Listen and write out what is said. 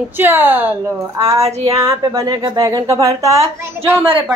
चलो आज यहाँ पे बनेगा बैगन का भरता, जो हमारे।